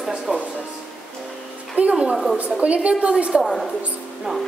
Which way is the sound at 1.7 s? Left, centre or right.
Right.